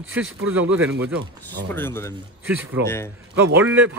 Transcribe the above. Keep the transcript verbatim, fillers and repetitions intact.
칠십 퍼센트 정도 되는 거죠? 칠십 퍼센트 정도 됩니다. 칠십 퍼센트. 예. 그러니까 원래.